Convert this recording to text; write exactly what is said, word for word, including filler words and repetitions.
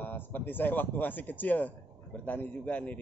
Seperti saya waktu masih kecil bertani juga nih.